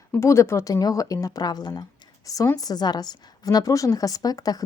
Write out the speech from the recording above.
буде проти нього і направлена. Сонце зараз в напружених аспектах.